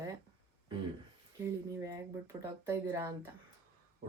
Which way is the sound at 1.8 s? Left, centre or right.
Centre.